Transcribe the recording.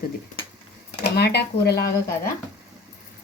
టమాటా కూరలాగా కదా.